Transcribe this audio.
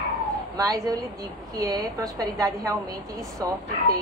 Mas eu lhe digo que é prosperidade realmente e sorte ter.